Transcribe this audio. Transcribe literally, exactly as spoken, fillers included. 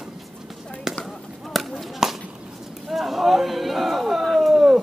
Oh!